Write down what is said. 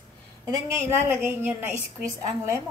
And then ngayon, ilalagay nyo na squeeze ang lemon.